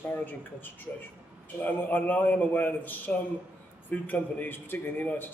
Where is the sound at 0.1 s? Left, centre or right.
Left.